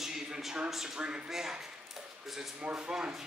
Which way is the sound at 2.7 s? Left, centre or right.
Centre.